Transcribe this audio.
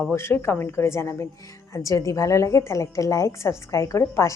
অবশ্যই কমেন্ট করে জানাবেন। আর যদি ভালো লাগে তাহলে একটা লাইক, সাবস্ক্রাইব করে পাশে।